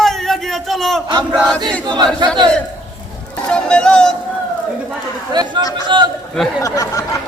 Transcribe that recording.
এগিয়ে চলো, আমরা আছি তোমার সাথে। সম্মেলন। সম্মেলন।